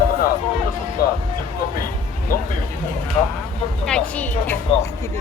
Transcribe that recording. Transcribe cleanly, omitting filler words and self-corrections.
ไก่ฉีก